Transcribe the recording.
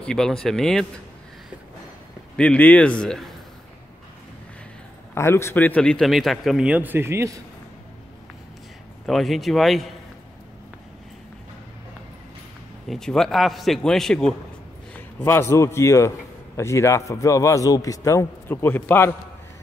Aqui, balanceamento. Beleza. A Hilux preta ali também tá caminhando o serviço. Então a gente vai. Ah, a cegonha chegou. Vazou aqui, ó, a girafa. Vazou o pistão, trocou reparo.